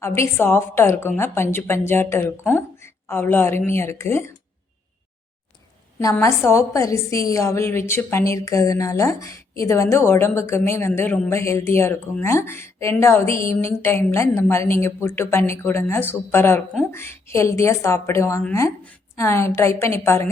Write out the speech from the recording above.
அப்படியே சாஃப்டாக இருக்குங்க, பஞ்சு பஞ்சாட்டம் இருக்கும். அவ்வளோ அருமையாக இருக்குது. நம்ம சோப்பு அரிசி அவல் வச்சு பண்ணியிருக்கிறதுனால இது வந்து உடம்புக்குமே வந்து ரொம்ப ஹெல்த்தியாக இருக்குங்க. ரெண்டாவது ஈவினிங் டைமில் இந்த மாதிரி நீங்கள் புட்டு பண்ணி கொடுங்க, சூப்பராக இருக்கும். ஹெல்த்தியாக சாப்பிடுவாங்க. ட்ரை பண்ணி பாருங்கள்.